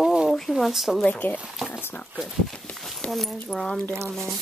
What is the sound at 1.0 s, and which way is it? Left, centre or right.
Speech, left.